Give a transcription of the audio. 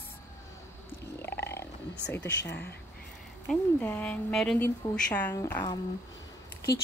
Ayan. So, ito siya. And then, meron din po siyang kitchen.